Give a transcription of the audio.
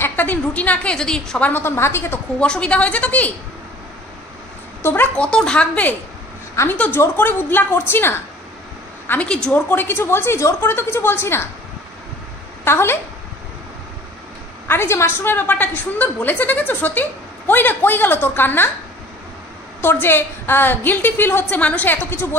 একটা দিন রুটি না খেয়ে যদি সবার মতন ভাতই খেত খুব অসুবিধা হয়ে যেত কি? তোমরা কত ঢাকবে? আমি তো জোর করে উদলা করছি না। আমি কি জোর করে কিছু বলছি? জোর করে তো কিছু বলছি না। তাহলে আরে যে মাশরুমের ব্যাপারটা কি সুন্দর বলেছে দেখেছো সতী? কই রে, কই গেল তোর কান্না? তোর যে গিলটি ফিল হচ্ছে মানুষে এত কিছু।